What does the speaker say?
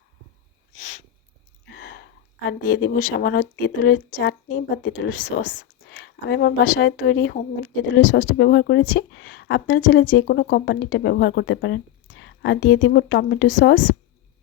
আর দিয়ে দিব সামান্য তেঁতুলের চাটনি বা তেঁতুলের সস। আমি আমার বাসায় তৈরি হোমমেড তেঁতুলের সসটা ব্যবহার করেছি, আপনারা চাইলে যে কোনো কোম্পানিটা ব্যবহার করতে পারেন। আর দিয়ে দিব টমেটো সস।